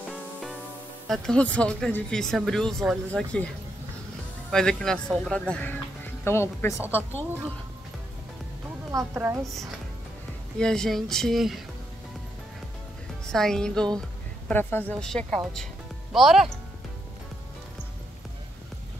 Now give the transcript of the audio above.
Tá tão sol que é difícil abrir os olhos aqui. Mas aqui na sombra dá. Então, ó, o pessoal tá tudo lá atrás. E a gente saindo pra fazer o check-out. Bora?